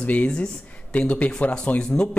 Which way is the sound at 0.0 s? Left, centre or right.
Left.